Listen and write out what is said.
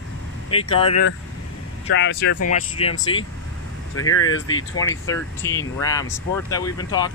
Hey Carter, Travis here from Western GMC. So here is the 2013 Ram Sport that we've been talking